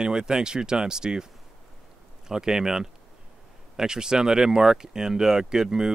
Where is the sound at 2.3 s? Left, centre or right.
Centre.